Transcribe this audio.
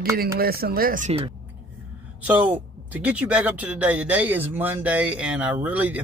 Getting less and less here. So to get you back up to today, today is Monday, and I really